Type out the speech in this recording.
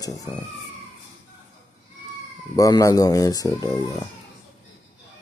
But I'm not gonna answer it though, y'all.